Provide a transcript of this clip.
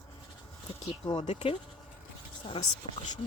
Такі плодики. Зараз покажу.